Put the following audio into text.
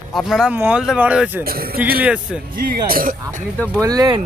আপনারা মহলতে বার হয়েছেন, কি কি নিয়ে এসছেন? জি। আপনি তো বললেন।